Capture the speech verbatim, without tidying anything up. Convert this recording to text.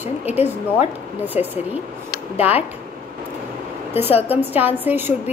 It is not necessary that the circumstances should be.